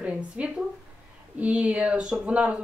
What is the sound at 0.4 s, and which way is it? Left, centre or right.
Speech, centre.